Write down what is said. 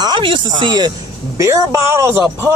I'm used to seeing beer bottles of